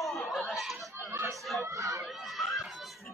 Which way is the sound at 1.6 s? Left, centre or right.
Right.